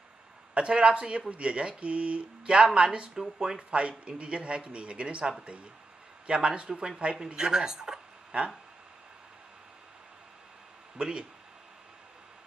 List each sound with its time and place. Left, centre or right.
0.6 s speech: right
11.0 s speech: right